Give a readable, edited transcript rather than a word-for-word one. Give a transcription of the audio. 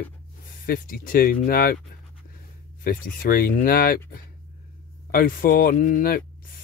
52, no. 53, no. 04, no.